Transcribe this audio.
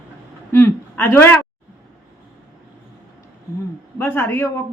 આ જોયા. બસ આ રહ્યો.